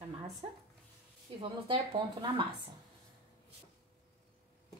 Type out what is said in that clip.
A massa e vamos dar ponto na massa.